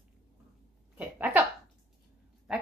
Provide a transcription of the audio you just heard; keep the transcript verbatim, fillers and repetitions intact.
Okay, back up. Back.